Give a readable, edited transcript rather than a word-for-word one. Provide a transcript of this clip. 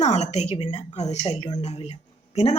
നാളത്തേക്ക് പിന്നെ അത് ശല്യം ഉണ്ടാവില്ല. പിന്നെ.